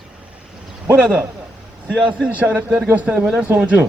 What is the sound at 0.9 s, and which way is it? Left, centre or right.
Speech, right.